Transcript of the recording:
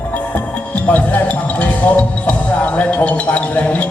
ก็จะได้ฟังเพลงของสอนรามและชมการแสดงลิ